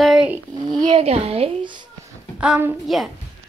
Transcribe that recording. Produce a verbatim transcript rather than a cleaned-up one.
So yeah guys, um yeah.